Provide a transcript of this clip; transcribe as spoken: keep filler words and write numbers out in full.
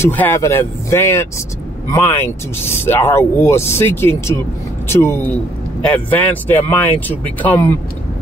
To have an advanced mind, to or who are seeking to, to advance their mind, to become